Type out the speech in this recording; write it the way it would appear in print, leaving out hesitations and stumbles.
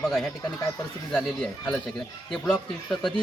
बघा, ह्या ठिकाणी काय परिस्थिती झालेली आहे, आलं लक्षात? ते ब्लॉक तिथं कधी.